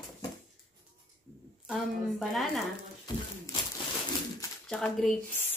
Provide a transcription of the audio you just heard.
Banana. Tsaka grapes.